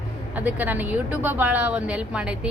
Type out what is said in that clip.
ಅದಕ್ಕೆ ನನಗೆ ಯೂಟ್ಯೂಬ ಭಾಳ ಒಂದು ಹೆಲ್ಪ್ ಮಾಡೈತಿ.